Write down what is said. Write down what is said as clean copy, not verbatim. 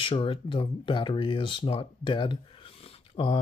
Sure, the battery is not dead.